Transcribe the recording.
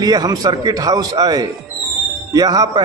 लिए हम circuit house आए। यहाँ।